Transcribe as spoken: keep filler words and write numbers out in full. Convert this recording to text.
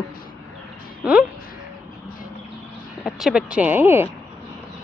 हम्म, अच्छे बच्चे हैं ये।